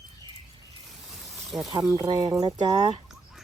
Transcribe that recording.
อย่าทำแรงนะจ๊ะ